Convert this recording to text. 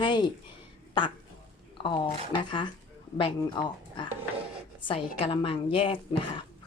ให้ ตัก ออกนะคะ แบ่งออกค่ะ ใส่กระมังแยกนะคะ